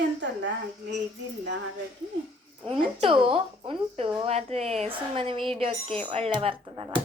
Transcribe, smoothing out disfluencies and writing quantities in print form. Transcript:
ಅಂತಲ್ಲ, ಇಲ್ಲಿ ಇದಿಲ್ಲ, ಹಾಗಾಗಿ. ಉಂಟು ಉಂಟು, ಆದರೆ ಸುಮ್ಮನೆ ವಿಡಿಯೋಕ್ಕೆ ಒಳ್ಳೆ ಬರ್ತದಲ್ಲ.